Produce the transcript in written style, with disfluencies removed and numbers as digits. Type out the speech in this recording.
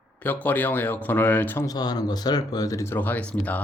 벽걸이형 에어컨을 청소하는 것을 보여드리도록 하겠습니다.